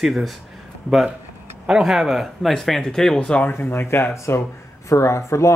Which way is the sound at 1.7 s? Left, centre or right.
Centre.